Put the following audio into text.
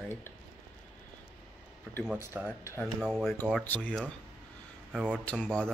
Right, pretty much that. And now I got, so here I got some badam.